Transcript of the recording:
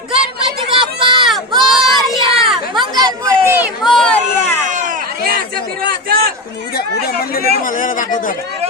Ganpati Bappa Morya, Mangalmurti Morya. तुम्ही उद्या उद्या म्हणलेले तुम्हाला याला दाखवतो आता.